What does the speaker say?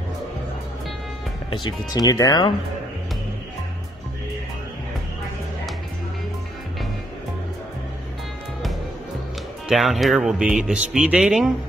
As you continue down, down here will be the speed dating.